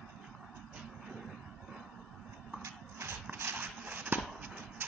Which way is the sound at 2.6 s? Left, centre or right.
Right.